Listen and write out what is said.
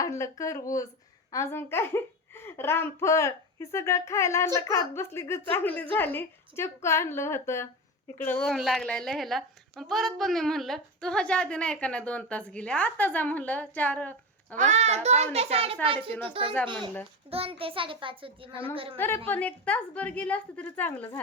आणलं खरबूज, अजून काय रामफळ, हे सगळं खायला आणलं. खात बसली ग, चांगली झाली. चक्कू आणलं होतं, इकडं ऊन लागलाय लहायला. मग परत पण मी म्हणलं, तू ह्याच्या आधी नाही का ना 2 तास गेले, आता जा म्हणलं 4 वाजता, 3:45, 3:30 वाजता जा म्हणलं. 2 ते 5:30 होती, मला करमत मग तरी नाही. पण एक तासभर गेले असते तरी चांगलं झालं.